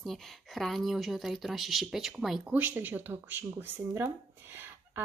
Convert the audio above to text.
Chrání, že tady tu naši šipečku, mají kuš, takže od toho Cushingův syndrom.